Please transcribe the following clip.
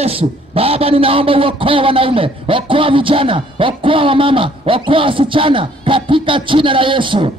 Yesu. Baba, ninaomba uokoe wanaume, okoa vijana, okoa wamama, okoa wasichana katika jina la Yesu.